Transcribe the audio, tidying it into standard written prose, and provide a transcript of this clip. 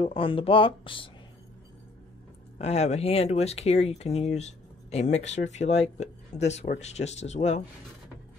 On the box. I have a hand whisk here. You can use a mixer if you like, but this works just as well.